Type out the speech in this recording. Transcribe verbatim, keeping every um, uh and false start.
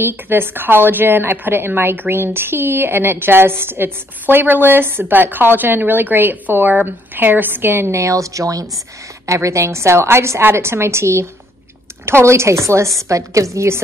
This collagen, I put it in my green tea, and it just, it's flavorless, but collagen, really great for hair, skin, nails, joints, everything. So I just add it to my tea. Totally tasteless, but gives you some